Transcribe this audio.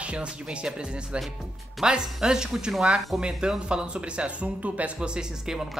Chance de vencer a presidência da República. Mas antes de continuar comentando, falando sobre esse assunto, peço que você se inscreva no canal.